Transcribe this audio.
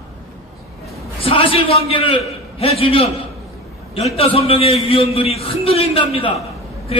사실관계를 해주면 15명의 위원들이 흔들린답니다.